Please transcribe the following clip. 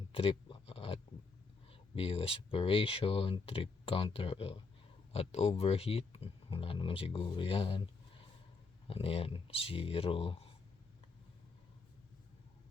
Trip at BOS operation, trip counter at overheat. Wala naman siguro yan. Ano yan? 0.